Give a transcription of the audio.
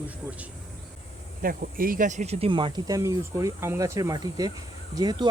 Use করছি। দেখো, এই গাছের যদি মাটিতে আমি ইউজ করি, আম গাছের মাটিতে, যেহেতু।